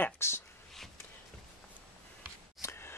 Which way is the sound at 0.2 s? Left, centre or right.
Left.